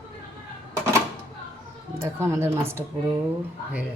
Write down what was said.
দেখো আমাদের মাছটা পুরো হয়ে গেছে।